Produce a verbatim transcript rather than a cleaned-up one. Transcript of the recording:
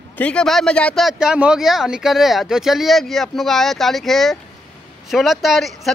ठीक है भाई, मैं जाता, टाइम हो गया और निकल रहे हैं। तो चलिए, ये अपनों का आया तारीख है सोलह तारीख।